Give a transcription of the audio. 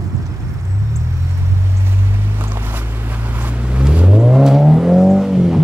(no speech)